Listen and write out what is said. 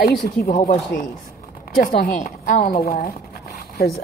I used to keep a whole bunch of these just on hand. I don't know why. Because